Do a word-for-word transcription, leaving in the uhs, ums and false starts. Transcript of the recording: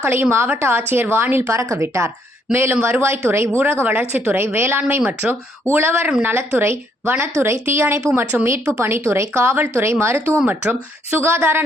மாவட்ட ஆட்சியர் வானில் பறக்கவிட்டார். மேலும் வருவாய்த்துறை, ஊரக வளர்ச்சித்துறை, வேளாண்மை மற்றும் உழவர் நலத்துறை, வனத்துறை, தீயணைப்பு மற்றும் மீட்பு பணித்துறை, காவல்துறை, மருத்துவம் மற்றும் சுகாதார.